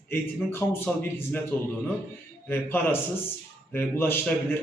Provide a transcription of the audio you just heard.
Eğitimin kamusal bir hizmet olduğunu, parasız, ulaşılabilir.